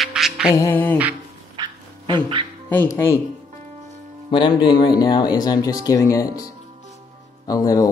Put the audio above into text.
Hey, hey, hey. Hey, hey, hey. What I'm doing right now is I'm just giving it a little